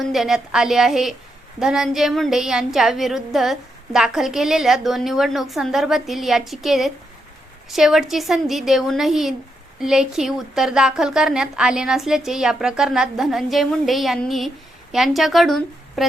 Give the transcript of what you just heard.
देण्यात आले आहे. धनंजय मुंडे यांच्या विरुद्ध दाखल केलेल्या दोन निवडणूक संदर्भातील याचिकेत शेवटची संधी देऊनही लेखी उत्तर दाखल करण्यात आले नसल्याचे या प्रकरणात धनंजय मुंडे यांच्याकडून.